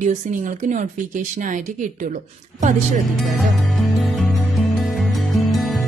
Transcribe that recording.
Videos നിങ്ങൾക്ക് notification ആയിട്ട് കിട്ടുള്ളൂ. അപ്പോൾ അത് ശ്രദ്ധിക്കുക കേട്ടോ.